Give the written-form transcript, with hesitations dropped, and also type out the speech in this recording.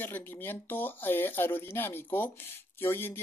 Rendimiento aerodinámico que hoy en día.